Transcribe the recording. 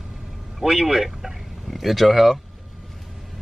Where you at? At your house.